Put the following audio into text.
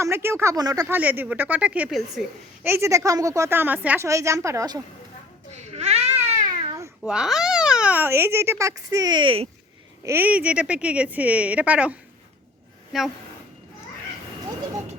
আমরা কেউ খাবো না, ওটা ফালিয়ে দিব, ওটা কটা খেয়ে ফেলছি। এই যে দেখো আমাকে কত আম আছে, আসো এই জাম পারো, আসো। ওয়াও, এই যে এটা পাকছে, এই যে এটা পেকে গেছে, এটা পারো, নাও।